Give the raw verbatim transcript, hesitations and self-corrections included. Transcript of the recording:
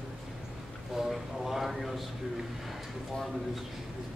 For allowing us to perform in his, his